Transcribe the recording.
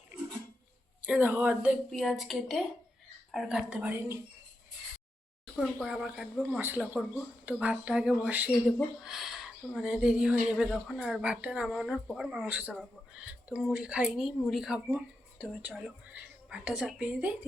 দেখো অর্ধেক পেঁয়াজ কেটে আর কাটতে পারিনি, কিছুক্ষণ পর আবার কাটবো, মশলা করব। তো ভাতটা আগে বসিয়ে দেবো, মানে দেরি হয়ে যাবে তখন। আর ভাতটা নামানোর পর মাংস চাপাবো। তো মুড়ি খাইনি, মুড়ি খাবো। তো চলো ভাতটা চাপিয়ে দিই।